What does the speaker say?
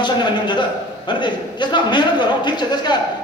नसक्ने भन्ने हुन्छ त? होइन, त्यसमा मेहनत गरौँ, ठिक छ। त्यसका।